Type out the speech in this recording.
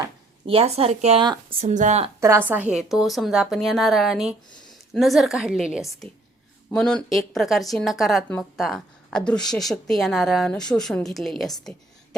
यासारख्या समजा त्रास आहे तो समजा आपण या नारळाने नजर काढलेली असते, म्हणून एक प्रकारची नकारात्मकता, अदृश्य शक्ती या नारळानं शोषून घेतलेली असते.